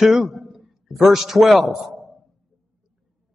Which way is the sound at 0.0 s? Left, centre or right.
Centre.